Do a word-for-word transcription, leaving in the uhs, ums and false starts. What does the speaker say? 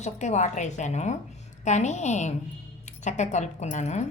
చొక్కే water వేసాను, కానీ చక్కగా కలుపుకున్నాను.